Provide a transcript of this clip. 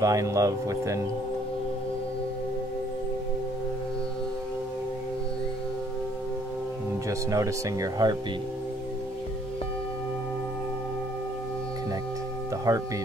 Divine love within. And just noticing your heartbeat. Connect the heartbeat.